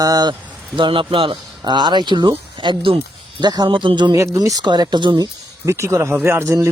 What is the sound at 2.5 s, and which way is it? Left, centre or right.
Speech, right.